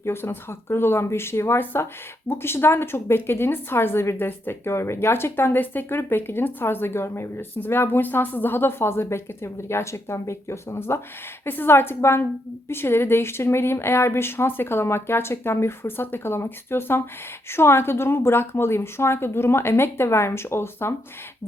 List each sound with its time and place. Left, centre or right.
0.0 s speech: left